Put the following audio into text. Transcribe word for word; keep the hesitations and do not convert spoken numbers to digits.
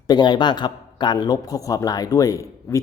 เป็นยังไงบ้างครับ การลบข้อความไลน์ด้วยวิ